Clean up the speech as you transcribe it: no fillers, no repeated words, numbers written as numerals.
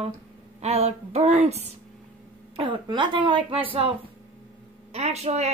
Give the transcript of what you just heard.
I look burnt. I look nothing like myself. Actually,